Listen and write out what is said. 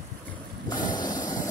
(no speech)